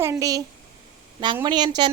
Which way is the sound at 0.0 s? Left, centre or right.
Centre.